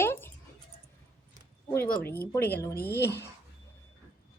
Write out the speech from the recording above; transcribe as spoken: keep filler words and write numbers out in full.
ওরে বাবরে, পড়ে গেল রে।